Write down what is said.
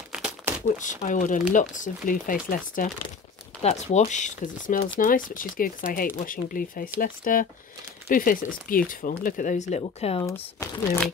which I order lots of Blueface Leicester. That's washed because it smells nice, which is good because I hate washing Blueface Leicester. Blueface is beautiful. Look at those little curls. There we